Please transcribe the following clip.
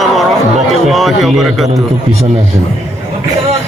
বক্সটা একটু ক্লিয়ার করেন তো, পিছনে আসেন।